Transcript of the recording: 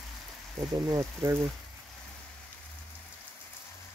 Tá dando uma trégua.